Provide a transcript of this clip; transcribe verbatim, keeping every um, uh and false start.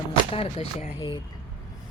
संस्कार कसे आहेत?